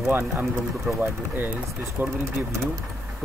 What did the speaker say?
One I'm going to provide you is this code will give you